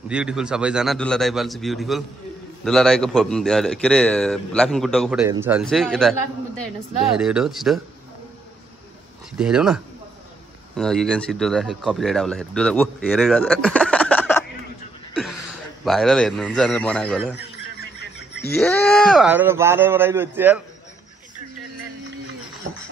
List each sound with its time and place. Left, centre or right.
0.1 s a man's voice: centre
9.4 s a man's voice: centre
10.8 s a man's voice: centre
17.7 s a sound: left
18.6 s a man's voice: centre